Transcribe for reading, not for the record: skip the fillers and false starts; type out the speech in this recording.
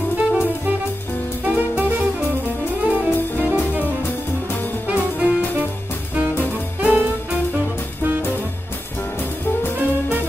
(no speech)